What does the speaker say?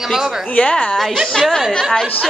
Them over. Yeah, I should.